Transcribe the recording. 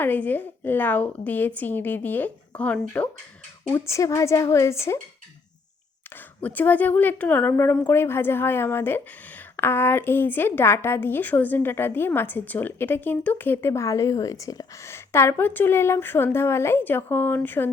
আর এই যে লাউ দিয়ে চিংড়ি দিয়ে ঘন্ট, উচ্ছে ভাজা হয়েছে। উচ্ছে ভাজাগুলো একটু নরম নরম করেই ভাজা হয় আমাদের। আর এই যে ডাঁটা দিয়ে, সজনে ডাঁটা দিয়ে মাছের ঝোল, এটা কিন্তু খেতে ভালোই হয়েছিল। তারপর চলে এলাম সন্ধ্যাবেলায়, যখন।